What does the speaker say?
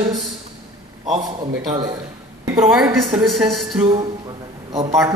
Of a metalayer. We provide these services through a partner.